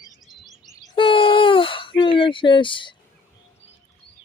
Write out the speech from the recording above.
রোজা শেষ।